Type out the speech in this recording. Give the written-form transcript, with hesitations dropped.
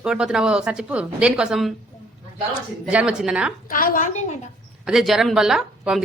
ఓడిపోతున్నావో ఒకసారి చెప్పు. దేనికోసం? జ్వరం వచ్చిందనా? అదే జ్వరం వల్ల.